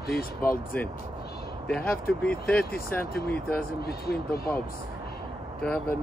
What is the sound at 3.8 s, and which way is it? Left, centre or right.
Speech, left.